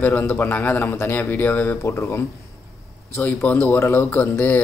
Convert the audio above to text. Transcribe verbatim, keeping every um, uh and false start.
பேர் வந்து பண்ணாங்க. அதை நம்ம தனியாக வீடியோவாகவே போட்டிருக்கோம். ஸோ இப்போ வந்து ஓரளவுக்கு வந்து.